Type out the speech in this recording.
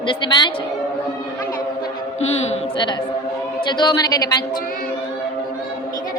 10 ને 5? સરસ. ચલ, તું મને કહી દે પાંચ.